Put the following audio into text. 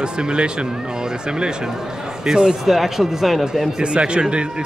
Simulation or a simulation. So it's the actual design of the M33? It's actual.